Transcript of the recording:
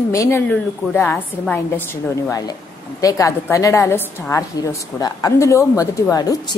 మేనల్లుళ్ళు కూడా సినిమా ఇండస్ట్రీలోని వాళ్లే. అంతేకాదు కన్నడలో స్టార్ హీరోస్ కూడా. అందులో మొదటివాడు.